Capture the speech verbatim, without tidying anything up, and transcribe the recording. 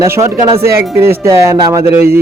Short gun আছে একত্রিশটা। And আমাদের ওই।